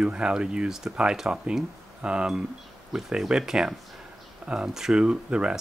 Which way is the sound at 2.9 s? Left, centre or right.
Centre.